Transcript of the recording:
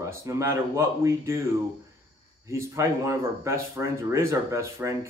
Us. No matter what we do, he's probably one of our best friends, or is our best friend.